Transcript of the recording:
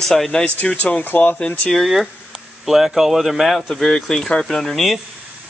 Side, nice two-tone cloth interior, black all-weather mat with a very clean carpet underneath.